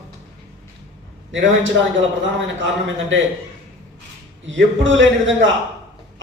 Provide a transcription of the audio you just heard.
నిర్వహించడానికి గల ప్రధానమైన కారణం ఏంటంటే, ఎప్పుడూ లేని విధంగా.